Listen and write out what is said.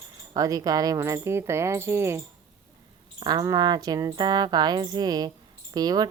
अधिकारे म्हणती तयाशी आम्हा चिंता कायसी.